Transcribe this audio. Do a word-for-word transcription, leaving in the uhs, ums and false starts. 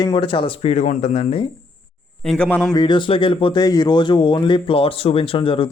కూడా చాలా స్పీడ్గా ఉంటుందండి. ఇంకా మనం వీడియోస్లోకి వెళ్ళిపోతే ఈరోజు ఓన్లీ ప్లాట్స్ చూపించడం జరుగుతుంది.